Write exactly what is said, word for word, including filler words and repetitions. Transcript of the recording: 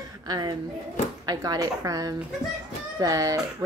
Um, I got it from the